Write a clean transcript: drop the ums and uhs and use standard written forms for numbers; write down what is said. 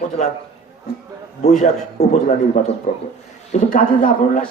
উপজেলা বৈশাখ উপজেলা নির্বাচন করব। কিন্তু কাজী জাফরুল্লাহ।